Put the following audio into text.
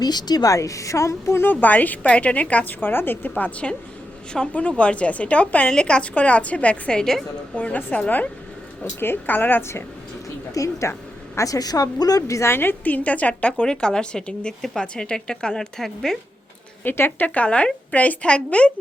মিষ্টি বারিশ, সম্পূর্ণ বারিশ প্যাটার্নে কাজ করা দেখতে পাচ্ছেন, সম্পূর্ণ গর্জিয়াস। এটাও প্যানেলে কাজ করা আছে ব্যাক সাইডে, ওড়না সালোয়ার। ওকে, কালার আছে তিনটা। আচ্ছা, সবগুলো ডিজাইনের তিনটা চারটা করে কালার সেটিং দেখতে পাচ্ছেন। এটা একটা কালার থাকবে, এটা একটা কালার, প্রাইস থাকবে।